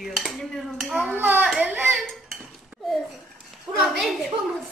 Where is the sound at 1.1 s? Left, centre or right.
Right.